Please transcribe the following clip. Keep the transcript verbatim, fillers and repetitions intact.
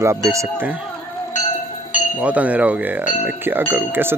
आप देख सकते हैं। बहुत अंधेरा हो गया यार, मैं क्या करूँ, कैसे।